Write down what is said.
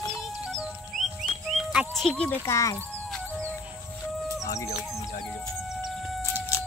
अच्छी की बेकार। आगे जाओ, आगे जाओ।